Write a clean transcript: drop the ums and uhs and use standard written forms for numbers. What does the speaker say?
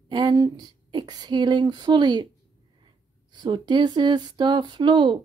And exhaling fully. So this is the flow.